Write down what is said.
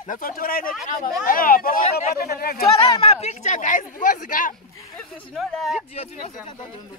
Natsotorai. Torai mapicture, guys, because ka video tinozotadza.